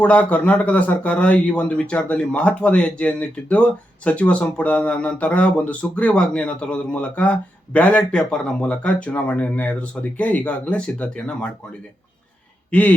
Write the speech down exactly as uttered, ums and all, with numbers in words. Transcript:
ಕೂಡ ಕರ್ನಾಟಕದ ಸರ್ಕಾರ ಈ ಒಂದು ವಿಚಾರದಲ್ಲಿ ಮಹತ್ವದ ಹೆಜ್ಜೆಯನ್ನಿಟ್ಟಿದ್ದು, ಸಚಿವ ಸಂಪುಟದ ನಂತರ ಒಂದು ಸುಗ್ರೀವಾಜ್ಞೆಯನ್ನು ತರೋದ್ರ ಮೂಲಕ ಬ್ಯಾಲೆಟ್ ಪೇಪರ್ನ ಮೂಲಕ ಚುನಾವಣೆಯನ್ನು ಎದುರಿಸೋದಕ್ಕೆ ಈಗಾಗಲೇ ಸಿದ್ಧತೆಯನ್ನ ಮಾಡಿಕೊಂಡಿದೆ. ಈ.